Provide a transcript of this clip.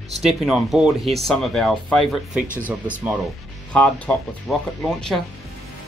Stepping on board, here's some of our favourite features of this model. Hard top with rocket launcher.